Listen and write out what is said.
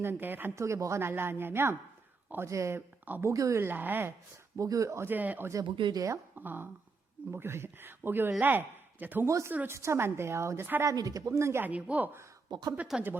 있는데 단톡에 뭐가 날라왔냐면 어제 목요일 날 어제 목요일이에요? 목요일 날 이제 동호수를 추첨한대요. 근데 사람이 이렇게 뽑는 게 아니고 뭐 컴퓨터인지.